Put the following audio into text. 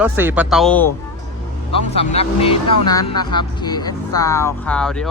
รถ4ประตู ต้องสำนักนี้เท่านั้นนะครับ KS Sound Car Audio.